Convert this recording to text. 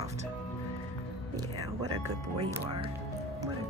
Yeah, what a good boy you are. What a